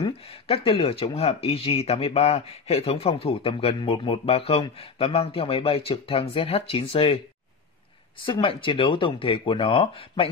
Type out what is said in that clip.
Các tên lửa chống hạm IG-83, hệ thống phòng thủ tầm gần 1130 và mang theo máy bay trực thăng ZH-9C. Sức mạnh chiến đấu tổng thể của nó mạnh.